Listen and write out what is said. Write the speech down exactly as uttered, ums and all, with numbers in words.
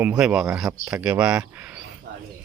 ผมเคยบอกนะครับ ถ้าเกิดว่า